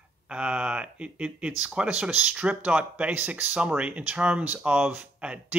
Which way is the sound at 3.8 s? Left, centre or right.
Right.